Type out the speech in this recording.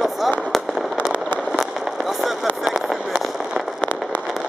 Was hab. Das wäre perfekt für mich.